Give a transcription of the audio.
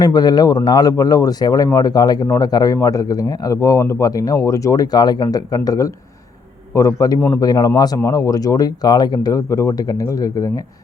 பதிவில் ஒரு 4 பல்ல ஒரு செவலை மாடு காளைக்கண்ணோட கறவை மாடு இருக்குதுங்க. அது போக வந்து பார்த்திங்கன்னா ஒரு ஜோடி காளை கன்றுகள், ஒரு 13-14 மாதமான ஒரு ஜோடி காளை கன்றுகள் பெருவெட்டு கன்றுகள் இருக்குதுங்க.